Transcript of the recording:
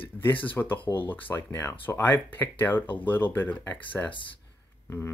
This is what the hole looks like now. So I've picked out a little bit of excess.